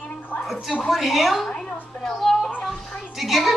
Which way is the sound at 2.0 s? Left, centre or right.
Centre.